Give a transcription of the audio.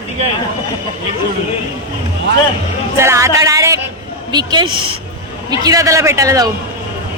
चला, आता डायरेक्ट विकेश, विकी दादाला भेटायला जाऊ.